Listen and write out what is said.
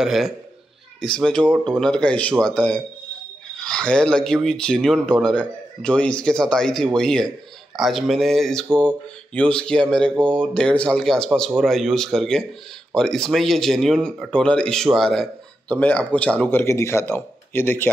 है। इसमें जो टोनर का इश्यू आता है लगी हुई जेन्युइन टोनर है, जो इसके साथ आई थी वही है। आज मैंने इसको यूज़ किया, मेरे को 1.5 साल के आसपास हो रहा है यूज़ करके, और इसमें ये genuine toner issue आ रहा है। तो मैं आपको चालू करके दिखाता हूँ। ये देखिए।